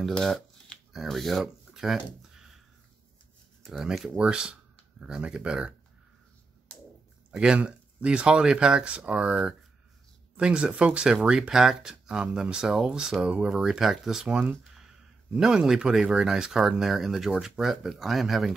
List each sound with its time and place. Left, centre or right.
0.0 s shuffling cards: centre
3.6 s speech: centre
7.3 s speech: centre